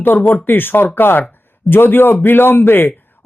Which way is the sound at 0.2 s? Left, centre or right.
Left.